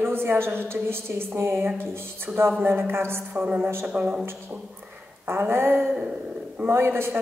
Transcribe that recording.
Iluzja, że rzeczywiście istnieje jakieś cudowne lekarstwo na nasze bolączki, ale moje doświadczenie.